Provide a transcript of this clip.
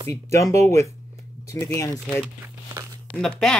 See Dumbo with Timothy on his head. In the back.